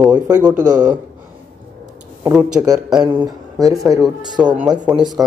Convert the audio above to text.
So if I go to the RootChecker and verify root, so my phone is